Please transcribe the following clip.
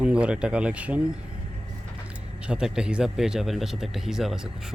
সুন্দর একটা কালেকশন, সাথে একটা হিজাব পেয়ে যাবেন। এটার সাথে একটা হিজাব আছে খুব।